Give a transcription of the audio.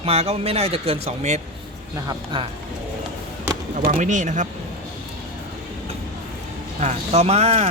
มาก็ไม่น่าจะเกิน 2 เมตรนะครับ เอาวางไว้นี่นะครับ ต่อมา